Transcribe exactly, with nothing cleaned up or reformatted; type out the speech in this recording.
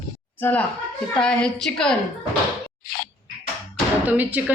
चला, इथं आहे चिकन. तर तुम्ही चिकन.